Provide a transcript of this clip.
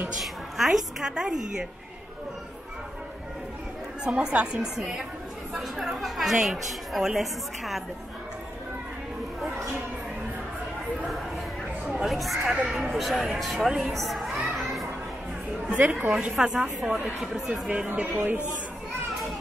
A escadaria. Só mostrar assim de cima. Gente, olha essa escada. Olha que escada linda, gente. Olha isso. Misericórdia, fazer uma foto aqui pra vocês verem depois.